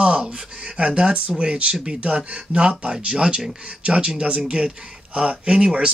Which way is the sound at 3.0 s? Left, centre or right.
Right.